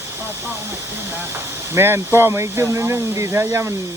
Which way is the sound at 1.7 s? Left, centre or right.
Right.